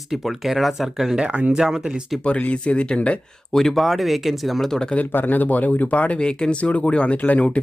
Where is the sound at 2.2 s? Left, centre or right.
Left.